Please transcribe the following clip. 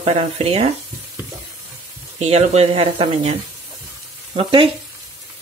Para enfriar y ya lo puedes dejar hasta mañana. ¿Ok?